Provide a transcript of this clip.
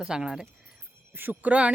सांगणार आहे. शुक्र आणि